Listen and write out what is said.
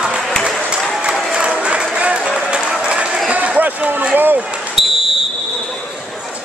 Keep the pressure on the wall.